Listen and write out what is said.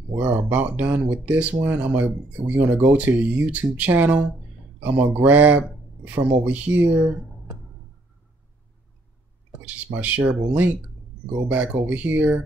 We're about done with this one. We're gonna go to your YouTube channel. I'm gonna grab from over here, which is my shareable link. Go back over here.